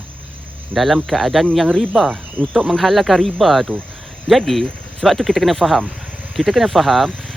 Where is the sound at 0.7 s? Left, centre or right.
Right.